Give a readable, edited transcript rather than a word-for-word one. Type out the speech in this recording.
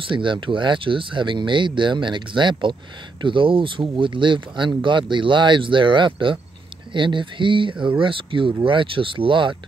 Them to ashes, having made them an example to those who would live ungodly lives thereafter, and if he rescued righteous Lot.